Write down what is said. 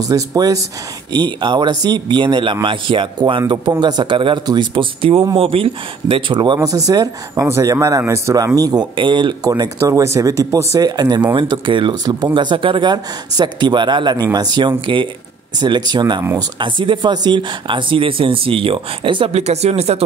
Después, y ahora sí viene la magia. Cuando pongas a cargar tu dispositivo móvil, de hecho lo vamos a hacer, vamos a llamar a nuestro amigo el conector USB tipo C. En el momento que lo pongas a cargar, se activará la animación que seleccionamos. Así de fácil, así de sencillo. Esta aplicación está